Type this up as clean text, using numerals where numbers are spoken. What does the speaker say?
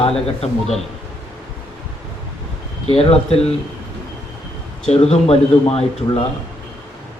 കാലഘട്ടം മുതൽ കേരളത്തിൽ ചെറുതും വലുതുമായിട്ടുള്ള.